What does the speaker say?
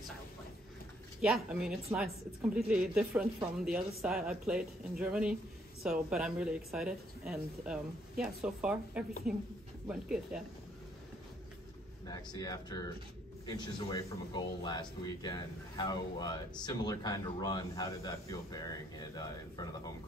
Style of play. Yeah, I mean, it's nice. It's completely different from the other style I played in Germany. So, but I'm really excited. And yeah, so far everything went good, yeah. Maxi, after inches away from a goal last weekend, how similar kind of run, how did that feel bearing it in front of the home